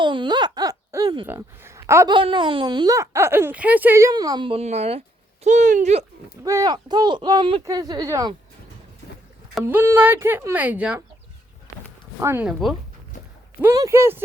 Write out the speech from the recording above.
Olun, abone olun, keseceğim lan bunları. Turuncu veya tavuklarımı keseceğim. Bunları kesmeyeceğim. Anne bu. Bunu kes.